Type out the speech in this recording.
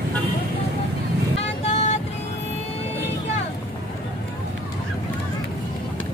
One, two, three, go!